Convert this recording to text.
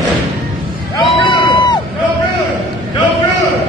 No good! No good! No good!